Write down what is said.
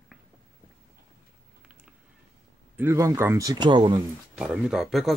일반 감식초하고는 다릅니다. 백화점.